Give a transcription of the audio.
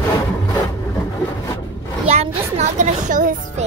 Yeah, I'm just not gonna show his face.